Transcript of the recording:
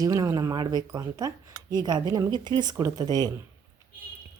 ಜೀವನವನ್ನು ಮಾಡಬೇಕು ಅಂತ ಈ ಗಾದೆ ನಮಗೆ ತಿಳಿಸ್ಕೊಡುತ್ತದೆ.